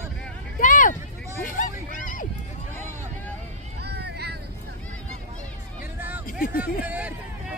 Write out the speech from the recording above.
Go! Get it out! Get it out, Red!